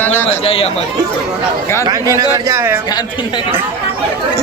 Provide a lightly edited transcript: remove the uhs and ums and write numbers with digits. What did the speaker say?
ગાંધીનગર જાય. ગાંધીનગર.